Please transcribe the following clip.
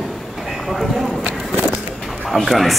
I'm kind of.